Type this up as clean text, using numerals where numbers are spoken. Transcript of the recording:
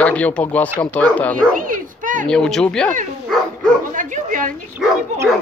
Jak ją pogłaskam, to ten nie udziubie? Ona dziubie, ale niech się nie boi.